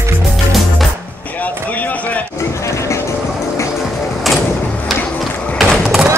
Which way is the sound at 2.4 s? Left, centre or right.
Left.